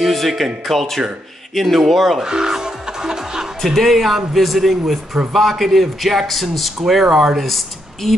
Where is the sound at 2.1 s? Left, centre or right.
Right.